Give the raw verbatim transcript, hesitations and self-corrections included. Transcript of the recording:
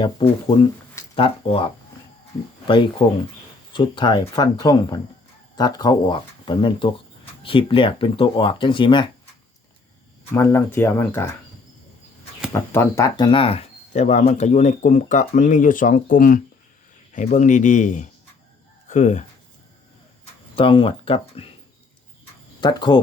ปู่ขุนตัดออก ไปคงสุดท้ายฟันธงพันตัดเขาออกมันแม่นตัวคลิปแรกเป็นตัวออกจังสีไหม มันลังเทียมันกะ ปัดตอนตัดนั่นนะแต่ว่ามันก็อยู่ในกลุ่มกะมันมีอยู่สองกลุ่ม ให้เบิ่งดีๆ คือ ตองวดกับ ตัดโค้ง